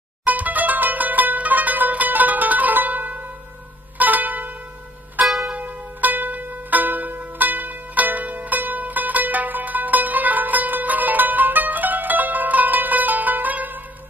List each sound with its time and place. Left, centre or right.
0.2 s music: right
5.2 s music: centre
5.5 s music: right